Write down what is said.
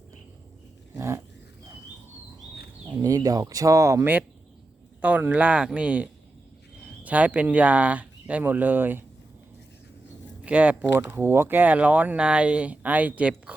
นะ อันนี้ดอกช่อเม็ด ต้นรากนี่ ใช้เป็นยาได้หมดเลย แก้ปวดหัวแก้ร้อนในไอเจ็บ